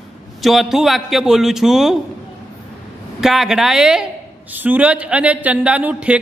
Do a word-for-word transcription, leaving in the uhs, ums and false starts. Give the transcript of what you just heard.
ચોથું વાક્ય બોલું છું, કાગડાએ સૂરજ અને ચંદાનું ઠેક.